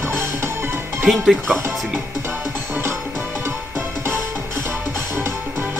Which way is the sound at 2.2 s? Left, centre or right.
Right.